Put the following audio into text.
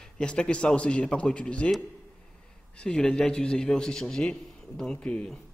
J'espère que ça aussi, je n'ai pas encore utilisé. Si je l'ai déjà utilisé, je vais aussi changer. Donc,